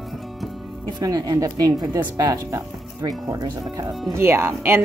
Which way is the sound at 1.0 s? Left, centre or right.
Right.